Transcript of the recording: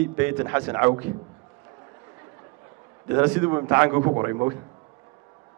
Beytan Xasan Cawke. Deetana sidii buu imtixaankii ku qoray moogta.